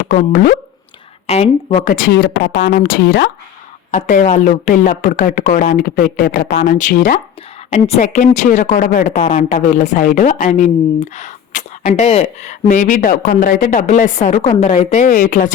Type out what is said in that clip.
కొమ్ములు అండ్ ఒక చీర, ప్రతానం చీర, అత్తయ్య వాళ్ళు పెళ్ళప్పుడు కట్టుకోవడానికి పెట్టే ప్రతానం చీర. అండ్ సెకండ్ చీర కూడా పెడతారంట వీళ్ళ side. I mean అంటే మేబీ కొందరైతే డబ్బులు వేస్తారు, కొందరైతే ఇట్లా.